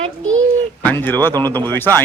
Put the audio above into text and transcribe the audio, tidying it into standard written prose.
5 ரூபா 99 பைசா.